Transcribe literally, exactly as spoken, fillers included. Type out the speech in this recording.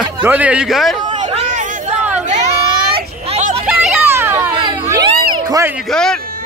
Dorothy, are you good? I'm so good. Quinn, you good?